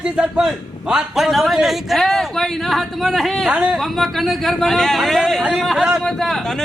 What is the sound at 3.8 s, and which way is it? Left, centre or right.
A man's voice, centre.